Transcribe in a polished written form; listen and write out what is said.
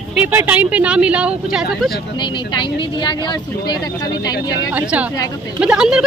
Paper time पे ना मिला हो, कुछ ऐसा कुछ? नहीं, टाइम भी दिया गया और सूखने तक का भी टाइम दिया गया। अच्छा, मतलब अंदर।